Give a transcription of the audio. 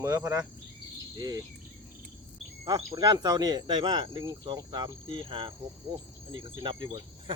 มอพะนะ ดี เอาผลงานเช้านี่ได้มา1 2 3 4 5 6โอ้อันนี้ก็สินับอยู่บน